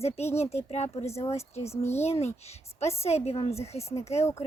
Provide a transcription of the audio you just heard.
За піднятий прапор за острів Зміїний. Спасибі вам, захисники України.